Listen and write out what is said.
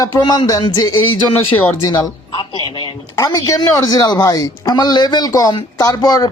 প্রমাণ দেন যে এই জন্য সে অরিজিনাল। আপনি ভাই, আমি কেমনে অরিজিনাল ভাই? আমার লেভেল কম, তারপর।